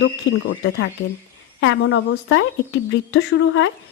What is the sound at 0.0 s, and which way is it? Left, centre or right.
A woman's voice, left.